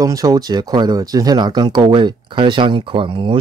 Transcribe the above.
中秋节快乐！今天来跟各位开箱一款魔。